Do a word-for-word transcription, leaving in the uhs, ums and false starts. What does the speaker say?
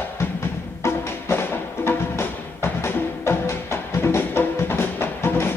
(no speech)